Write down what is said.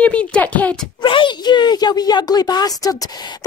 You wee dickhead. Right, you wee ugly bastard.